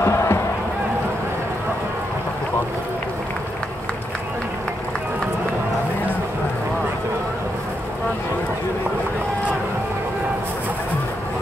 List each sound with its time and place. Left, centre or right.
0.0 s music: left